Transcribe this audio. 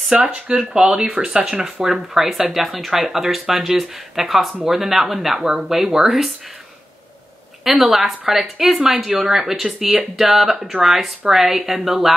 Such good quality for such an affordable price. I've definitely tried other sponges that cost more than that one that were way worse. And the last product is my deodorant, which is the Dove Dry Spray in the